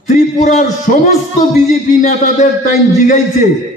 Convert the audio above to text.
ত্রিপুরার সমস্ত বিজেপি নেতাদের তাই জিগাইছে।